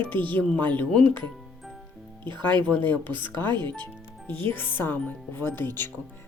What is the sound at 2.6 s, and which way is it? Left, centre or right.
Speech, left.